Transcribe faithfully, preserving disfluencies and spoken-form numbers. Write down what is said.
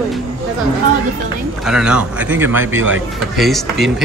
Oh, the filling? I don't know. I think it might be like a paste, bean paste.